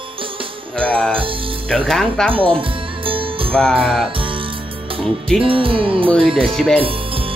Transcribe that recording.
Là trở kháng 8 ohm và 90 decibel.